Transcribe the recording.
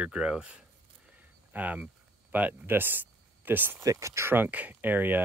Growth. But this thick trunk area